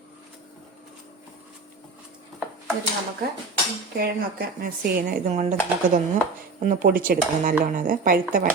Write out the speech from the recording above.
എന്നിട്ട് നമുക്ക് കിഴങ്ങൊക്കെ മെസ്സ് ചെയ്യുന്ന ഇതും കൊണ്ട് നമുക്കിതൊന്ന് പൊടിച്ചെടുക്കണം നല്ലോണം. അത് പഴുത്ത.